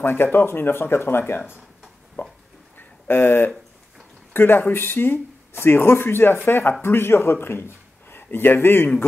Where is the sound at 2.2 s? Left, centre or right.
Left.